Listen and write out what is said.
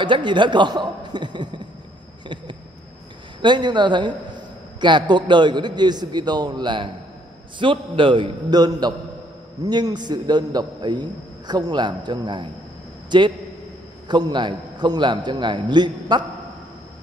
Chắc gì đã có. Đấy, chúng ta thấy cả cuộc đời của Đức Giêsu Kitô là suốt đời đơn độc, nhưng sự đơn độc ấy không làm cho Ngài chết, không làm cho Ngài lịm tắt.